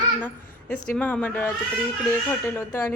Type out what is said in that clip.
ना ST महामंडळाचे. तर इकडे एक हॉटेल होतं आणि.